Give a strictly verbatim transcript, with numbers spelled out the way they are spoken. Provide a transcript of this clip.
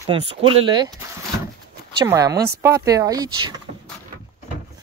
Pun sculele. Ce mai am în spate aici?